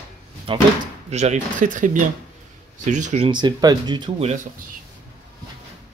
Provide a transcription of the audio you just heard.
En fait, j'arrive très très bien. C'est juste que je ne sais pas du tout où est la sortie.